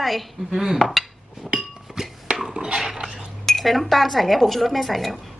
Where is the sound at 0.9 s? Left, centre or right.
Centre.